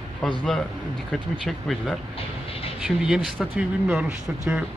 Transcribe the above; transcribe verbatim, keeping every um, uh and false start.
Fazla dikkatimi çekmediler. Şimdi yeni statüyü bilmiyorum. Statü.